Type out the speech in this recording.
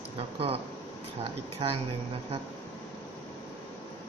แล้วก็ขาอีกข้างหนึ่งนะครับ